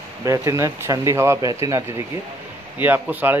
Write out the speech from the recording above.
बेहतरीन है, ठंडी हवा बेहतरीन आती है। देखिए ये आपको साढ़े।